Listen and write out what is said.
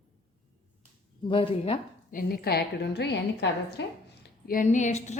ಬರ್ರಿ, ಈಗ ಎಣ್ಣೆ ಕಾಯಕ್ಕೆ ಇಡೋಣ್ರಿ. ಎಣ್ಣೆ ಕಾದತ್ರಿ. ಎಣ್ಣೆ ಎಷ್ಟು?